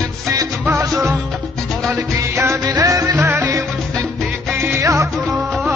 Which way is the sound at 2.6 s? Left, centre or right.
Right.